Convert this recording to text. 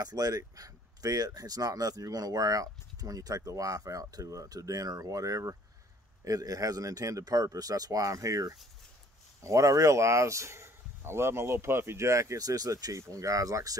Athletic fit. It's not nothing you're going to wear out when you take the wife out to dinner or whatever. It has an intended purpose. That's why I'm here. What I realize, I love my little puffy jackets. This is a cheap one, guys, like